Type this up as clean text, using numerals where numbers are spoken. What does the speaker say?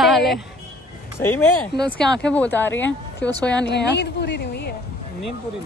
सही में? तो उसकी आंखें बहुत आ रही हैं कि वो सोया नहीं है। नींद पूरी नहीं हुई है। नींद पूरी।